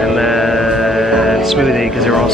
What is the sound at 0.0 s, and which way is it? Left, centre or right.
Music, centre.